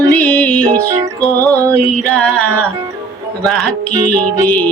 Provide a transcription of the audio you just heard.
কইরা রাখিবে।